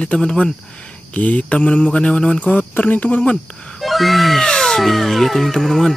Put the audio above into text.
Teman-teman, kita menemukan hewan-hewan kotor nih teman-teman. Wih, lihat ini teman-teman.